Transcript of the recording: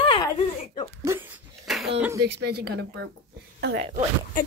The expansion kind of broke. Okay, wait.